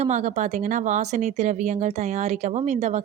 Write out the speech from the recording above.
பார்த்தீங்கன்னா வாசனை திரவியங்கள் தயாரிக்கவும் இந்த